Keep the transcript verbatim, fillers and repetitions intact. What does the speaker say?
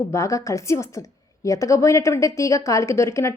బాగా కలిసి వస్తుంది. ఎతకబోయినటువంటి తీగ కాలికి దొరికినట్టు.